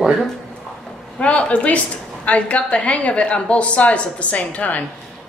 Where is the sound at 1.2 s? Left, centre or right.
Left.